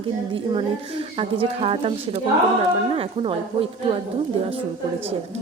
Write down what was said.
মানে আগে যে খাওয়াতাম সেরকম কোনো ব্যাপার না, এখন অল্প একটু আধটু দেওয়া শুরু করেছি আর কি।